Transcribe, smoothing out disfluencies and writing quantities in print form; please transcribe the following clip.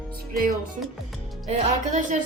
Sprey olsun. Arkadaşlar.